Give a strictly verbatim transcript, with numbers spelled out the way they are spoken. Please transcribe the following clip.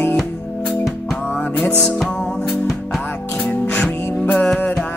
You on its own. I can dream, but I.